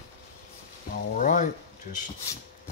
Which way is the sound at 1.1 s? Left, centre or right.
Left.